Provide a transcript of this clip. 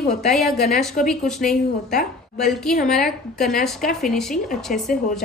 होता या गनाश को भी कुछ नहीं होता, बल्कि हमारा गनाश का फिनिशिंग अच्छे से हो जाता।